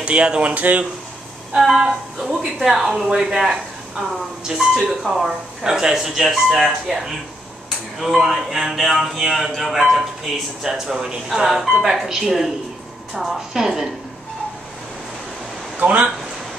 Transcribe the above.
The other one too? We'll get that on the way back just to the car. Okay, so just that. Yeah. Do we want to end down here or go back up to P since that's where we need to go? Go back up to the top. 7. Going up?